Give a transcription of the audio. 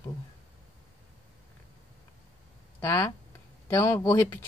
Tá? Então, eu vou repetir.